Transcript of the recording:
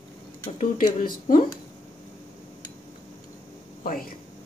और 2 tablespoon oil.